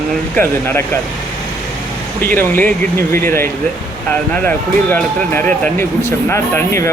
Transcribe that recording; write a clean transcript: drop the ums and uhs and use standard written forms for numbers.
அது நடக்காது. குடிக்கிறவங்களுக்கு kidney failure ஆகிடுது. அதனால் குளிர்காலத்தில் நிறைய தண்ணி குடித்தோம்னா தண்ணி.